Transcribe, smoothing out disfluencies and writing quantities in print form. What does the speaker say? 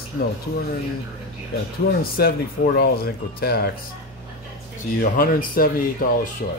No, 200, yeah, $274 I think with tax. So you're $178 short.